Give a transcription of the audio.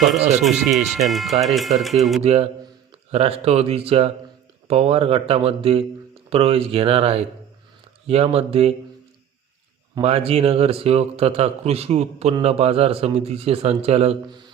Association. कार्यकर्ते उद्या राष्ट्रवादीच्या पवार गटामध्ये प्रवेश घेणार आहेत. यामध्ये माजी नगरसेवक तथा कृषी उत्पन्न बाजार समितीचे संचालक.